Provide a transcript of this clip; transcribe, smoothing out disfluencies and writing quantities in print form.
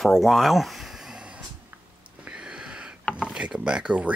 For a while. Take it back over.